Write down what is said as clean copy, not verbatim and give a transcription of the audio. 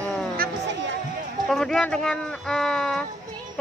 Kemudian dengan.